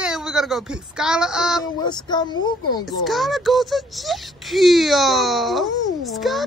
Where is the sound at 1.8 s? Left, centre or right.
Centre.